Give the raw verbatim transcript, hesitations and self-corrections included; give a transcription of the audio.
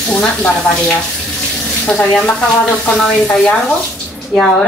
Una barbaridad. Pues habían bajado a dos con noventa y algo y ahora